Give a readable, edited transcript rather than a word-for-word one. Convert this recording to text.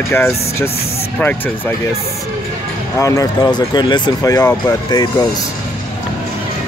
Guys, just practice, I guess. I don't know if that was a good lesson for y'all, but there it goes.